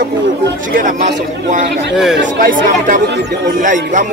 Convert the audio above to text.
Ku kigenda mu maaso mu ggwanga, Spice bamutabukidde online.